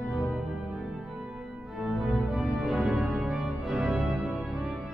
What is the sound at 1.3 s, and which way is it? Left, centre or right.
Organ, centre.